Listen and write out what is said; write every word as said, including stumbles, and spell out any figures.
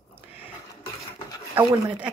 أول ما نتأكد.